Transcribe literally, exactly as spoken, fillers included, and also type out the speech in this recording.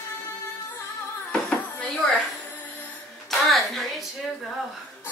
And then you are done. Three, two, go.